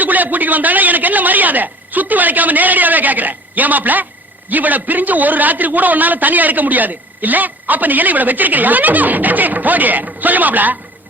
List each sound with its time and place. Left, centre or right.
0.0 s a man's voice: right